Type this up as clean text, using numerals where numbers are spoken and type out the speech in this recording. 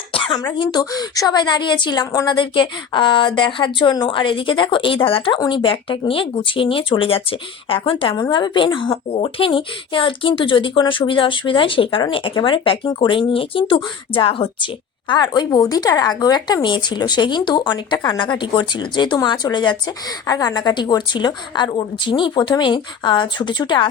আমরা কিন্তু সবাই দাঁড়িয়েছিলাম ওনাদেরকে দেখার জন্য। আর এদিকে দেখো এই দাদাটা উনি ব্যাগ ট্যাগ নিয়ে গুছিয়ে নিয়ে চলে যাচ্ছে। এখন তেমনভাবে পেন ওঠেনি, কিন্তু যদি কোনো সুবিধা অসুবিধা হয় সেই কারণে একেবারে প্যাকিং করে নিয়ে কিন্তু যাওয়া হচ্ছে। আর ওই বৌদিটার আগেও একটা মেয়ে ছিল, সে কিন্তু অনেকটা কান্নাকাটি করছিল, যেহেতু মা চলে যাচ্ছে আর কান্নাকাটি করছিল। আর ওর যিনি প্রথমে ছুটে ছুটে।